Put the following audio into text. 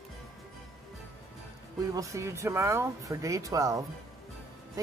We will see you tomorrow for day 12.